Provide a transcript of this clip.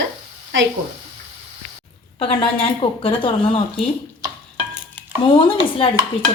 ആയിക്കോളും. ഇപ്പോൾ കണ്ടോ, ഞാൻ കുക്കർ തുറന്ന് നോക്കി. 3 വിസിലടുപ്പിച്ച.